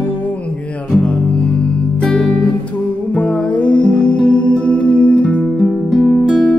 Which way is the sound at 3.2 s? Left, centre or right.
Centre.